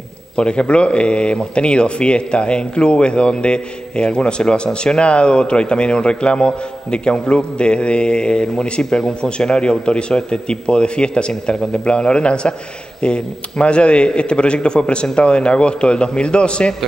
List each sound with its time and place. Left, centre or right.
0.4 s speech: left